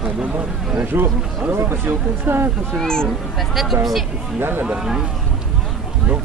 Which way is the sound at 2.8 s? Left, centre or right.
Centre.